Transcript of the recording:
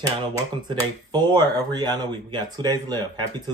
Channel. Welcome to day 4 of Rihanna Week. We got 2 days left. Happy